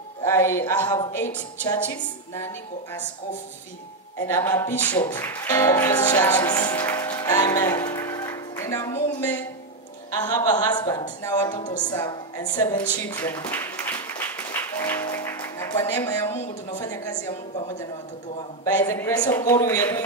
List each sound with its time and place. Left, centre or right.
0.2 s speech: centre
4.3 s a woman's voice: centre
12.5 s a sound: centre
18.6 s speech: centre